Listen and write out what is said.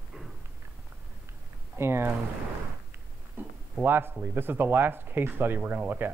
And lastly, this is the last case study we're going to look at.